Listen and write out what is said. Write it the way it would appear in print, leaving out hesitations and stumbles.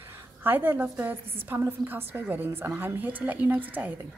Hi there, lovebirds. This is Pamela from Castaway Weddings, and I'm here to let you know today that